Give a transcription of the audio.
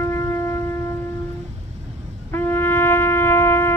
(no speech)